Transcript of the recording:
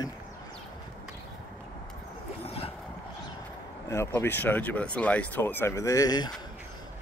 And I probably showed you, but it's the Lay's toilets over there.